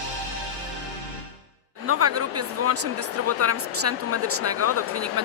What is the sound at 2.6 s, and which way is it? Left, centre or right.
Speech, right.